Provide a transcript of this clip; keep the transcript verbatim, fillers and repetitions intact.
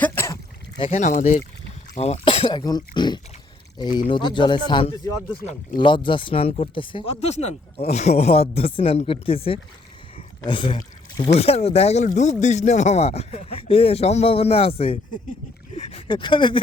দেখেন আমাদের মামা এখন এই নদীর জলে স্নান, লজ্জা স্নান করতেছে, অর্ধ স্নান, অর্ধ স্নান করতেছে। আচ্ছা, বোঝার দেখা গেল ডুব দিস না মামা, এ সম্ভাবনা আছে।